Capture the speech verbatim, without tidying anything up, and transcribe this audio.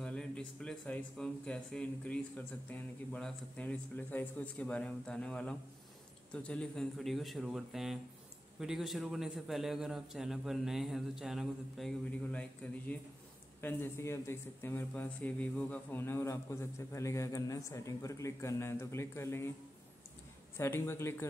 वाले display size को हम कैसे इंक्रीज़ कर सकते हैं, यानी कि बढ़ा सकते हैं डिस्प्ले साइज़ को, इसके बारे में बताने वाला हूँ। तो चलिए फ्रेंड्स वीडियो को शुरू करते हैं। वीडियो को शुरू करने से पहले अगर आप चैनल पर नए हैं तो चैनल को सब्सक्राइब, वीडियो को लाइक कर दीजिए। फ्रेंड्स जैसे कि आप देख सकते हैं मेरे पास ये वीवो का फ़ोन है और आपको सबसे पहले क्या करना है, सेटिंग पर क्लिक करना है। तो क्लिक कर लेंगे। सेटिंग पर क्लिक कर।